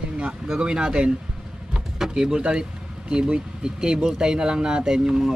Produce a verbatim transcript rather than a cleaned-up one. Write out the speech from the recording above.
Yun nga, gagawin natin, cable tie, cable, cable tie na lang natin yung mga